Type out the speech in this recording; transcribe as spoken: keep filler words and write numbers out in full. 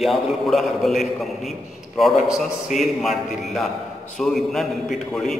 ಯಾವುದ್ರಲ್ಲೂ ಕೂಡ herbal life company ಪ್ರಾಡಕ್ಟ್ಸ್ನ sale ಮಾಡ್ತಿಲ್ಲ. So ಇದನ್ನ ನೆನ್ಪಿಟ್ಕೊಳ್ಳಿ.